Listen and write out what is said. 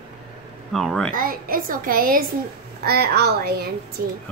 All right. It's okay. It's all empty.